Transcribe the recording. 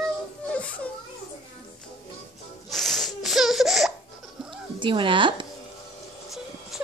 Do you want up?